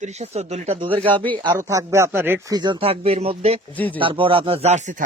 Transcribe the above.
30-এ 14 litre দুধের গাভী আরো থাকবে, আপনার রেড ফ্রিজিয়ান থাকবে এর মধ্যে। জি জি। তারপর আপনার জার্সি।